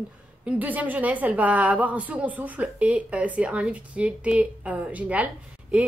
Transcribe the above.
une deuxième jeunesse, elle va avoir un second souffle et c'est un livre qui était génial. Et